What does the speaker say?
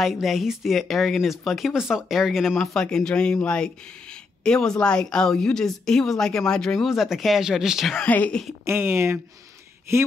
Like that, he's still arrogant as fuck. He was so arrogant in my fucking dream. Like, it was like, oh, you just, he was like in my dream. He was at the cash register, right? And he